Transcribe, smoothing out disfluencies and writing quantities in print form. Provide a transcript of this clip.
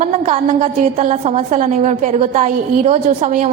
సంబంధం కారణంగా జీవితంలో సమస్యలు అనేవి పెరుగుతాయి. ఈ రోజు సమయం.